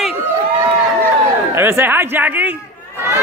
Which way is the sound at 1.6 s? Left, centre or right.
Right.